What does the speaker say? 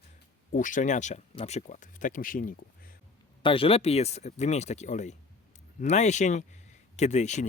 uszczelniacze na przykład w takim silniku. Także lepiej jest wymienić taki olej na jesień, kiedy silnik